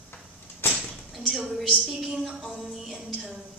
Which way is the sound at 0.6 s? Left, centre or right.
Left.